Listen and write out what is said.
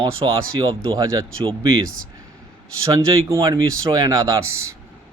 980 of 2024, Sanjay Kumar Mishra and others.